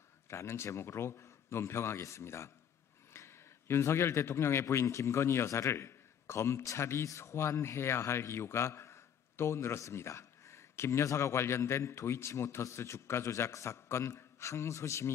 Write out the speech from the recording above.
라는 제목으로 논평하겠습니다. 윤석열 대통령의 부인 김건희 여사를 검찰이 소환해야 할 이유가 또 늘었습니다. 김 여사가 관련된 도이치모터스 주가 조작 사건 항소심이